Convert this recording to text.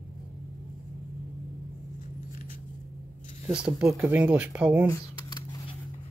Just a book of English poems.